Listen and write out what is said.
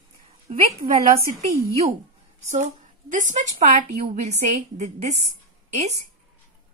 With velocity u. So this much part you will say that this is